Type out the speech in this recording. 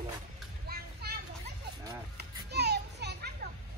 Nè.